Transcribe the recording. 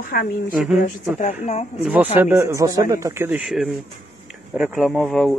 Włochami mi się kojarzy, co prawda. No, Wosebę to kiedyś reklamował.